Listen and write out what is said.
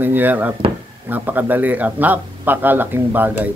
Ninyo yan at napakadali at napakalaking bagay.